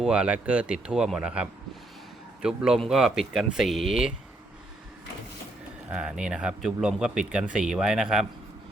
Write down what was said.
วแลกเกอร์ติดทั่วหมดนะครับ จุบลมก็ปิดกันสี นี่นะครับ จุบลมก็ปิดกันสีไว้นะครับ